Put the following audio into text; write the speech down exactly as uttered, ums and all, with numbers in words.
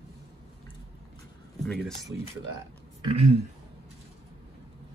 Let me get a sleeve for that.